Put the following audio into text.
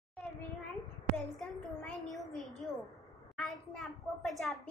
Everyone, welcome to my new video. आज मैं आपको पंजाबी।